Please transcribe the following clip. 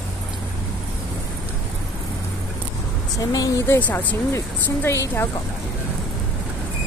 前面一对小情侣牵着一条狗。